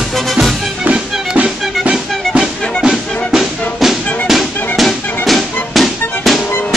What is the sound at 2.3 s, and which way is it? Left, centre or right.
Music, centre.